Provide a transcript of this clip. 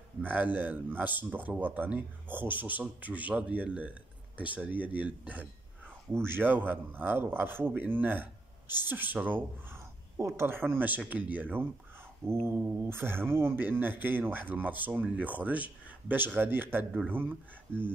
مع الصندوق الوطني، خصوصا التجار ديال القيصريه ديال الذهب. وجاو هذا النهار وعرفوا بانه استفسروا وطرحوا المشاكل ديالهم وفهموهم بانه كاين واحد المرسوم اللي خرج باش غادي يقادوا لهم.